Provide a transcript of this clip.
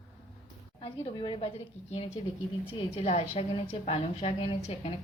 আজকে রবিবারের বাজারে কী কী এনেছে দেখিয়ে দিচ্ছি। এই যে লাল শাক এনেছে, পালং শাক এনেছে, এখানে।